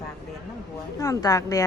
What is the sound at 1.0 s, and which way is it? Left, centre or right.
Speech, centre.